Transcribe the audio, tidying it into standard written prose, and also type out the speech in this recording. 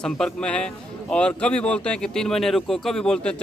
संपर्क में है और कभी बोलते हैं कि 3 महीने रुको, कभी बोलते हैं।